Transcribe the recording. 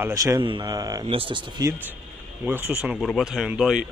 علشان الناس تستفيد، وخصوصا جروبات هيونداي.